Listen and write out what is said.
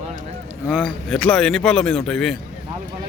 ఎట్లా, ఎన్ని పళ్ళ మీద ఉంటాయి ఇవి?